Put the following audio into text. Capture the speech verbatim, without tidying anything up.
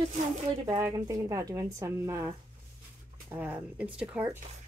Just an insulated bag. I'm thinking about doing some uh, um, Instacart.